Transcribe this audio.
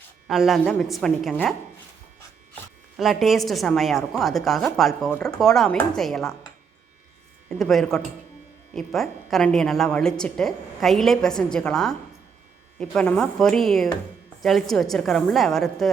நல்லா இருந்தால் மிக்ஸ் பண்ணிக்கோங்க. நல்லா டேஸ்ட்டு செமையாக இருக்கும். அதுக்காக பால் பவுட்ரு போடாமையும் செய்யலாம். இது போயிருக்கட்டும். இப்போ கரண்டியை நல்லா வலிச்சுட்டு கையிலே பிசைஞ்சுக்கலாம். இப்போ நம்ம பொரி ஜலிச்சு வச்சுருக்கிறோம்ல, வறுத்து.